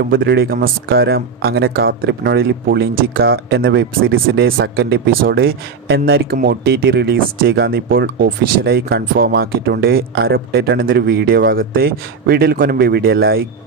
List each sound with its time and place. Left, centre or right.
0.1 s speech: right